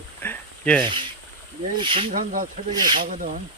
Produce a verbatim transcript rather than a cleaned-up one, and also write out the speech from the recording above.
예. 내일 금산사 새벽에 가거든.